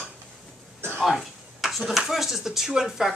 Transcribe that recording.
Alright, so the first is the 2n